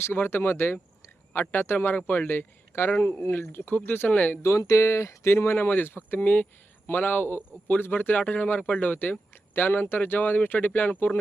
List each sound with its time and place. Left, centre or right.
0.0 s speech: left
4.4 s speech: left